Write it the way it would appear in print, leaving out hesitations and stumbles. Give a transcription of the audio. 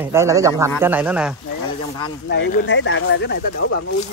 Đây là cái dòng thành trên này nữa nè. Đây là dòng thành. Này Huynh thấy đàn là cái này ta đổ bằng.